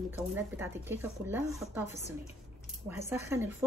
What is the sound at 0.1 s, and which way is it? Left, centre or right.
Speech, centre.